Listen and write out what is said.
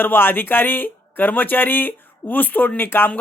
सर्व अधिकारी, कर्मचारी, ऊस तोडणी कामगार.